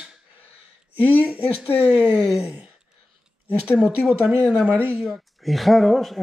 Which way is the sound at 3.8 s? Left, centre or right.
Right.